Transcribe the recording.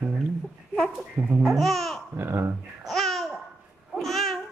Heeh.